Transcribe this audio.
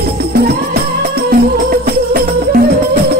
(no speech)